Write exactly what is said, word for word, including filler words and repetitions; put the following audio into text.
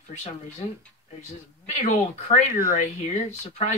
For some reason. There's this big old crater right here. Surprising.